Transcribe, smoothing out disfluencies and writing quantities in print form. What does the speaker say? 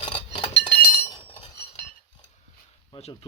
Бачимо,